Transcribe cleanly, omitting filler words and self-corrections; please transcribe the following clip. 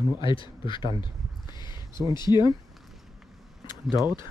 Nur Altbestand. So, und hier, dort.